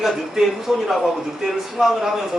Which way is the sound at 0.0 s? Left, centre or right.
Centre.